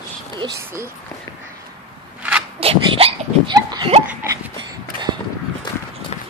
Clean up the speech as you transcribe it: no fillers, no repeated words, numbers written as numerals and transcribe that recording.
You see.